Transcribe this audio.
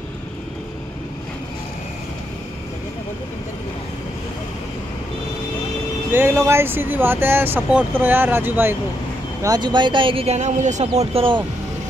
देख लो भाई, सीधी बात है, सपोर्ट करो यार राजू भाई को। राजू भाई का एक ही कहना, मुझे सपोर्ट करो।